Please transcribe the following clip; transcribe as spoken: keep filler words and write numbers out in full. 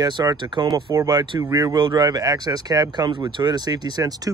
S R Tacoma four by two rear wheel drive access cab comes with Toyota Safety Sense two.